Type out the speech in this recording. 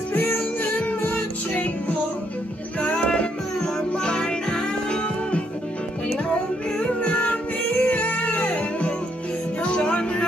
Feeling much more by now. I hope you love me. Your son.